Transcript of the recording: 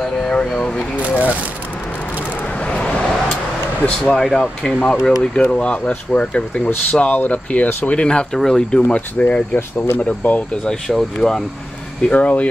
That area over here. The slide out came out really good, a lot less work. Everything was solid up here, so we didn't have to really do much there, just the limiter bolt as I showed you on the earlier.